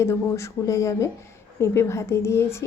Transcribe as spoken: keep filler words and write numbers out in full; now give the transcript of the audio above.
দেবো, স্কুলে যাবে। পেঁপে ভাতে দিয়েছি।